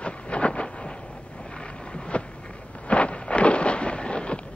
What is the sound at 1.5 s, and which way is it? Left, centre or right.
Boat, left.